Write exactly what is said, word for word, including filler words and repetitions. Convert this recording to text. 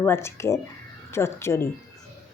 আজকে চচ্চড়ি।